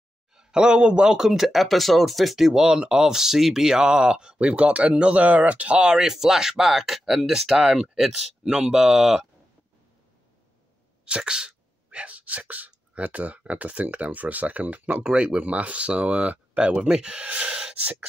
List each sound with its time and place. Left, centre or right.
0.3 s speech: centre
11.1 s speech: centre
15.0 s speech: centre